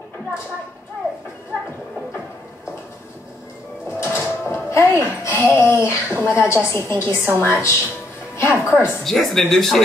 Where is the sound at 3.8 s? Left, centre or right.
Left.